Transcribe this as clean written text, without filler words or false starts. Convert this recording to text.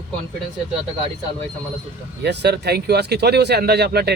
Confidence येतोय आता गाडी चालवायचा मला सुद्धा. Yes sir, thank you. आज कितवा दिवस आहे अंदाजे आपला?